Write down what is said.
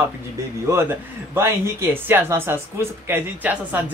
De Baby Yoda, vai enriquecer as nossas custas, porque a gente acha essa.